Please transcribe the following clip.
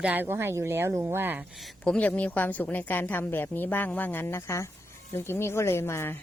ได้ก็ให้อยู่แล้วลุงว่า ผมอยากมีความสุขในการทำแบบนี้บ้างว่างั้นนะคะ ลุงจิมมี่ก็เลยมา